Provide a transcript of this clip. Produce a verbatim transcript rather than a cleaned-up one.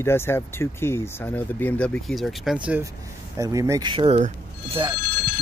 He does have two keys. I know the B M W keys are expensive, and we make sure that